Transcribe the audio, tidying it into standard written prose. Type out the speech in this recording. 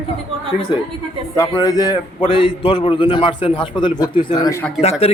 ঠিক আছে? তো আপনারা এই যে পরে এই 10-12 জনে মারছেন, হাসপাতালে ভর্তি হয়েছেন, ডাক্তারি।